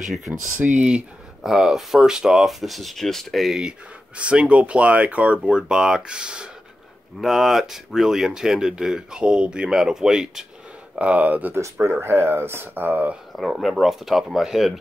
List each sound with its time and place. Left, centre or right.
0.6 s speech: centre
4.2 s speech: centre
11.8 s speech: right
13.3 s speech: centre